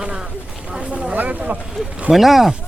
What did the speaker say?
ময়না।